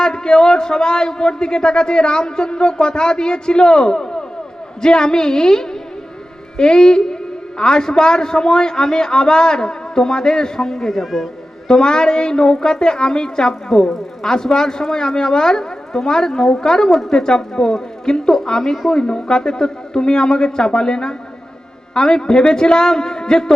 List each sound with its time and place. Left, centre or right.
0.0 s a man's voice: left
11.0 s speech: centre
11.7 s a man's voice: left